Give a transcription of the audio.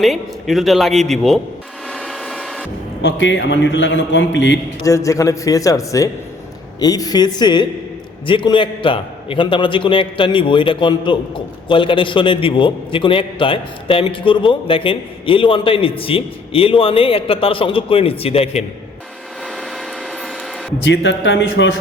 নিউট্রালটা লাগিয়ে দিব। ওকে, আমার নিউট্রাল লাগানো কমপ্লিট। যেখানে ফেস আসছে, এই ফেসে যে কোনো একটা, এখান থেকে আমরা যে কোনো একটা নিব, এটা কয়েল কানেকশনে দিব যে কোনো একটায়। তাই আমি কি করব দেখেন, L1টাই নিচ্ছি, L1-এ একটা তার সংযোগ করে নিচ্ছি। দেখেন, যে তারটা আমি সরাসরি